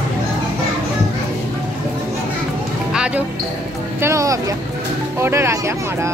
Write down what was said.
आ जाओ, चलो अब ऑर्डर आ गया हमारा।